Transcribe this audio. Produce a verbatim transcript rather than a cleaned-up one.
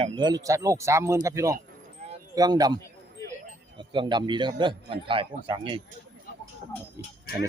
เหลือสัตว์โลกสามหมื่นครับพี่น้อง เครื่องดำ เครื่องดำดีนะครับเด้อมันถ่ายโครงสร้างไง อันนี้